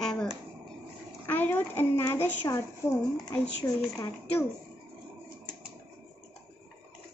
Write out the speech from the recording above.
Ever. I wrote another short poem. I'll show you that too.